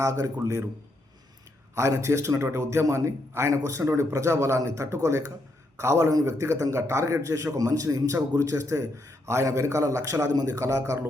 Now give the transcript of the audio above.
నాగరికులు లేరు. ఆయన చేస్తున్నటువంటి ఉద్యమాన్ని, ఆయనకు వస్తున్నటువంటి ప్రజాబలాన్ని తట్టుకోలేక కావాలని వ్యక్తిగతంగా టార్గెట్ చేసి ఒక మనిషిని హింసకు గురి చేస్తే ఆయన వెనకాల లక్షలాది మంది కళాకారులు.